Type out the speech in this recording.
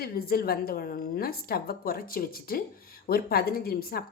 Whistle வந்த உடனே ஸ்டவ்வை குறைச்சி வச்சுட்டு ஒரு 15 நிமிஷம்.